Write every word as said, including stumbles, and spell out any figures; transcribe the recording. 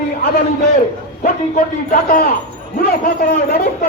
আদানিদের কোটি কোটি টাকা মুনাফা করার ব্যবস্থা।